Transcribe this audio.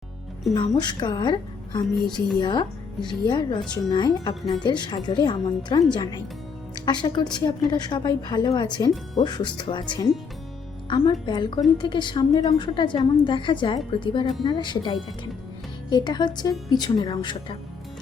নমস্কার, আমি রিয়া, রিয়ার রচনায় আপনাদের সাদরে আমন্ত্রণ জানাই। আশা করছি আপনারা সবাই ভালো আছেন ও সুস্থ আছেন। আমার ব্যালকনি থেকে সামনের অংশটা যেমন দেখা যায়, প্রতিবার আপনারা সেটাই দেখেন। এটা হচ্ছে পিছনের অংশটা।